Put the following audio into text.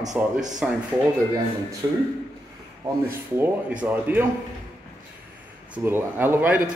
Like this, same floor, they're the only two on this floor, is ideal. It's a little elevator.